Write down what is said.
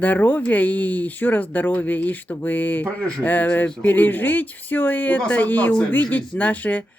Здоровья и еще раз здоровья, и чтобы Пережити це все. Пережить все У нас это и одна цель в увидеть жизни. Наши.